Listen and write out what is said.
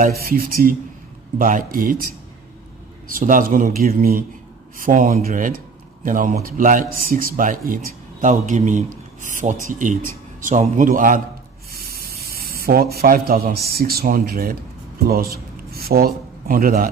50 by 8. So that's going to give me 400. Then I'll multiply 6 by 8. That will give me 48. So I'm going to add 5,600 plus 400.